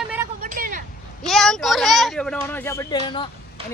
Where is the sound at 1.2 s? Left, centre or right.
Centre.